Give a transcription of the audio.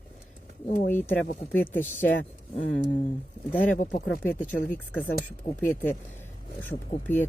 Ну і треба купити ще дерево покропити. Чоловік сказав, щоб купити.